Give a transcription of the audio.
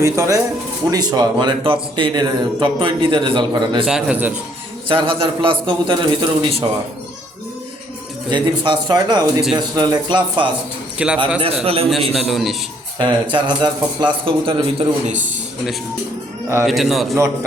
ভিতরে 19 হওয়া, মানে টপ 10-এর টপ 20-তে রেজাল্ট করা। 4000। 4000 প্লাস কবুতরের ভিতরে 19 হওয়া। যেদিন ফার্স্ট হয় না, ওই দিন ন্যাশনালে club first. Club first, ন্যাশনালে 19। National 19। হ্যাঁ, 4000 প্লাস কবুতরের ভিতরে 19। 19। আর এটা নর। নটটা।